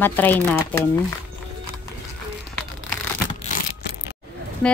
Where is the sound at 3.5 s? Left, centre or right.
Left.